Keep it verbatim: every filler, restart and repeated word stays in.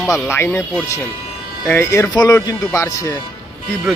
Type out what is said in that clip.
লাইনে পড়ছেন, এর ফলেও কিন্তু বাড়ছে তীব্র।